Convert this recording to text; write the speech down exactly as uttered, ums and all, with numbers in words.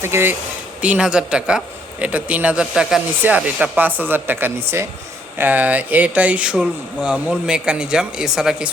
থেকে তিন হাজার টাকা, এটা তিন হাজার টাকা নিচে আর এটা পাঁচ হাজার টাকা নিচে। এটাই মূল মেকানিজম, এছাড়া কিছু।